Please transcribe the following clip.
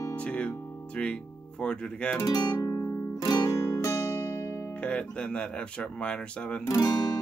2, 3, 4, do it again. Okay, then that F sharp minor 7.